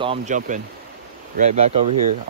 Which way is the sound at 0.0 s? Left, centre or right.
Right.